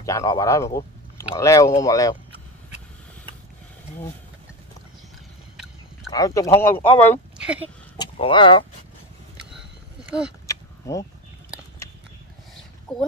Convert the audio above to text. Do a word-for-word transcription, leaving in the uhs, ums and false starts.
ចានអស់បាត់ហើយបងប្អូនមកលែវមកលែវអើជុំហងអស់បើcòn ai hả?